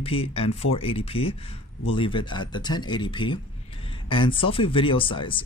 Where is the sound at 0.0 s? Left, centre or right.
Centre.